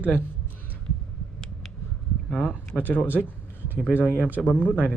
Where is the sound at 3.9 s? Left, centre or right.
Left.